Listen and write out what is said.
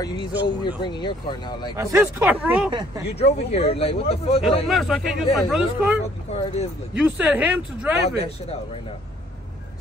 He's over here bringing your car now. Like, that's his car, bro. You drove it here. Like, what the fuck? It don't matter. So I can't use my brother's car? Fucking car it is. Like, you said him to drive it. That shit out right now.